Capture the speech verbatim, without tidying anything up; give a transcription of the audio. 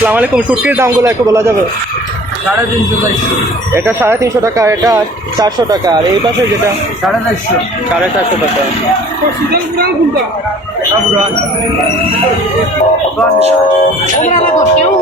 আসসালামু আলাইকুম, শুটকির দামগুলো একটু বলা যাবে? সাড়ে তিনশো, চারশো। এটা সাড়ে তিনশো টাকা, এটা চারশো টাকা, আর এই পাশে যেটা? সাড়ে চারশো। সাড়ে চারশো টাকা।